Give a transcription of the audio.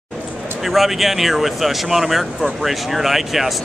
Hey, Robbie Gann here with Shimano American Corporation here at ICAST.